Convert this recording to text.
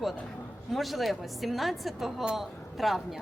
Можливо, 17 травня.